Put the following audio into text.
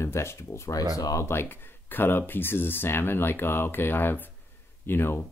And vegetables, right? So I'll like cut up pieces of salmon, like, okay, I have, you know,